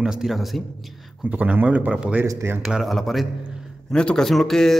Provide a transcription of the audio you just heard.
Unas tiras así, junto con el mueble para poder anclar a la pared. En esta ocasión lo que